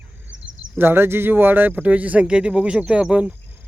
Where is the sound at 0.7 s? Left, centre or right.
Right.